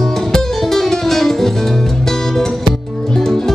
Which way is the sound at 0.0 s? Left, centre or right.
Centre.